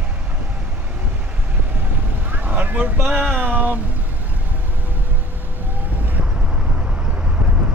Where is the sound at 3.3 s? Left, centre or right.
Right.